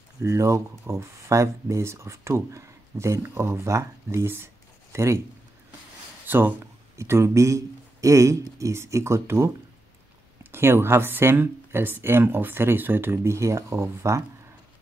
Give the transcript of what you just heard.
Log of 5 base of 2, then over this 3. So it will be a is equal to, here we have same LCM of 3, so it will be here over.